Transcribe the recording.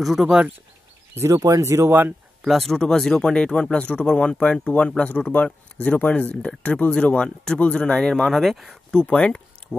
Root over 0.01 plus root over 0.81 plus root over 1.21 plus root over 0.0001 0009-এর মান হবে 2.